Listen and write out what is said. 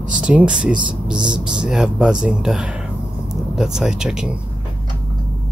Stings is bzz, bzz, have buzzing there. That's I checking.